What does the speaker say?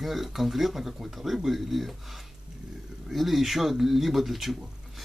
конкретно какой-то рыбы или еще либо для чего.